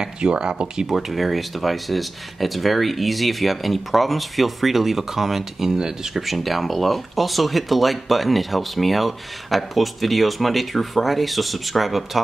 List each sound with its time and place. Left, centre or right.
0.0 s speech: right
0.8 s speech: centre
6.1 s speech: centre